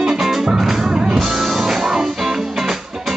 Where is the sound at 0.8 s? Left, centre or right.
Centre.